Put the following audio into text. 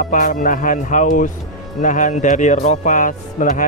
Lapar, menahan haus, menahan dari rofas, menahan.